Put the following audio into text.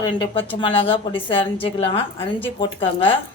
2 பச்சை மிளகா பொடிசு அரிஞ்சிக்கலாம், அரிஞ்சு போட்டுக்கோங்க.